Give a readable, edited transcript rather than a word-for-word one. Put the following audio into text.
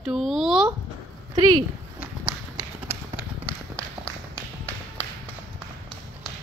2, 3.